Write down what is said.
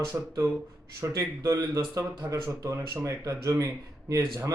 সত্ত্বেও, সঠিক দলিল দস্তাবেজ থাকা সত্ত্বেও অনেক সময় একটা জমি নিয়ে ঝামেলা।